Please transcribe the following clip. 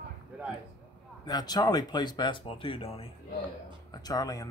Now Charlie plays basketball too, don't he? Yeah. Charlie and